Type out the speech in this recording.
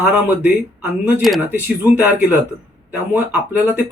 आहारामध्ये अन्न जे आहे ना ते शिजवून तयार केलं जातं, त्यामुळे आपल्याला ते.